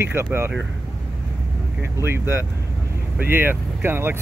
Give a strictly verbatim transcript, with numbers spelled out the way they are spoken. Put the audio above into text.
Teacup out here. I can't believe that. But yeah, I kind of like.